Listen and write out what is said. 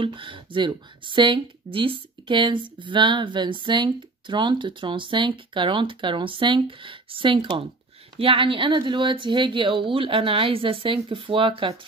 0، 5، 10، 15، 20، 25، 30، 35، 40، 45، 50. يعني أنا دلوقتي هاجي أقول أنا عايزة 5 fois 4.